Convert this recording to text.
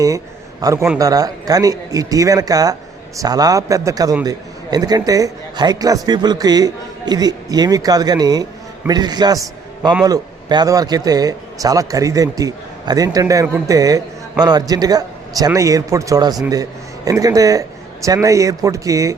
అనుకుంటున్నారా? కానీ ఈ టీ వెనక చాలా పెద్ద కథ ఉంది. ఎందుకంటే హై క్లాస్ పీపుల్కి ఇది ఏమీ కాదు, కానీ మిడిల్ క్లాస్ మామూలు పేదవారికి అయితే చాలా ఖరీదైన టీ. అదేంటంటే అనుకుంటే మనం అర్జెంటుగా చెన్నై ఎయిర్పోర్ట్ చూడాల్సిందే. ఎందుకంటే చెన్నై ఎయిర్పోర్ట్కి.